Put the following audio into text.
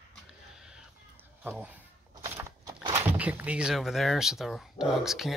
I'll kick these over there so the dogs can't